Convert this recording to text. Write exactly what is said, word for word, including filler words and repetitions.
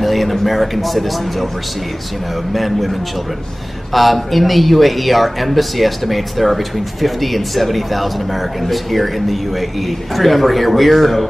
Million American citizens overseas, you know, men, women, children. Um, in the U A E, our embassy estimates there are between fifty and seventy thousand Americans here in the U A E. Remember here, we're